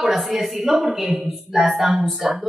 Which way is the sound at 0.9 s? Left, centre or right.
Centre.